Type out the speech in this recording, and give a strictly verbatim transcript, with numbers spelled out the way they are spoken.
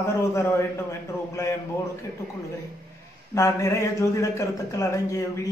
ஆதரவு தர வேண்டும் என்று உங்களை அன்போடு கேட்டுக்கொள்கிறேன். நான் நிறைய ஜோதிட கருத்துக்கள் அடங்கிய வீடியோ.